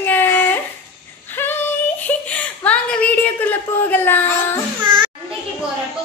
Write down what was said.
Hi, வாங்க வீடியோக்குள்ள போகலாம். சந்தைக்கு போறப்ப.